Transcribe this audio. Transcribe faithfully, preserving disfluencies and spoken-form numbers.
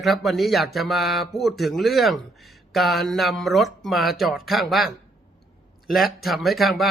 ครับวันนี้อยากจะมาพูดถึงเรื่องการนำรถมาจอดข้างบ้าน และทำให้ข้างบ้าน